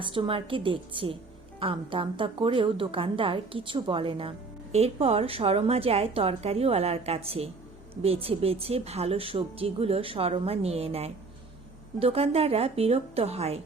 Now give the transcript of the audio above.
কাস্টমারকে দেখছে। আমতা আমতা করেও দোকানদার কিছু বলে না। এরপর সরমা যায় তরকারিওয়ালার কাছে। বেছে বেছে ভালো সবজিগুলো সরমা নিয়ে নেয়। দোকানদাররা বিরক্ত হয়।